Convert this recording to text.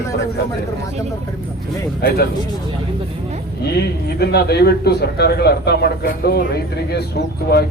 ಆಯ್ತಲ್ಲ? ಇದನ್ನ ದಯವಿಟ್ಟು ಸರ್ಕಾರಗಳು ಅರ್ಥ ಮಾಡ್ಕೊಂಡು ರೈತರಿಗೆ ಸೂಕ್ತವಾಗಿ.